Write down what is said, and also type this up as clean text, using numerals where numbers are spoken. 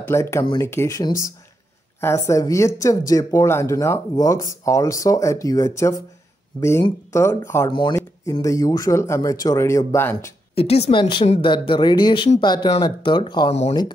Satellite communications, as a VHF J-pole antenna works also at UHF, being third harmonic in the usual amateur radio band. It is mentioned that the radiation pattern at third harmonic